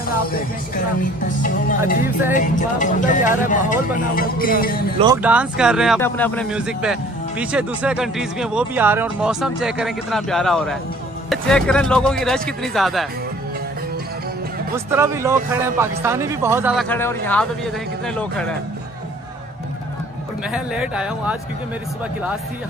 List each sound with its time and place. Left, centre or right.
1.2 s speech: left
4.9 s speech: centre
14.9 s a man's voice: centre
16.9 s speech: centre
20.5 s speech: centre